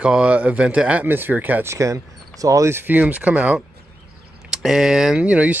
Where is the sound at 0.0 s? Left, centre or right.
Centre.